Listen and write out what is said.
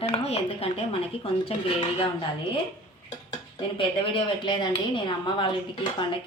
ఎందుకంటే మనకి కొంచెం గ్రేవీగా ఉండాలి. నేను పెద్ద వీడియో పెట్టలేదండి. నేను అమ్మ వాళ్ళ ఇంటికి పండగకి.